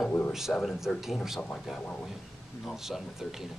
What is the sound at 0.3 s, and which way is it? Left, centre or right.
Speech, centre.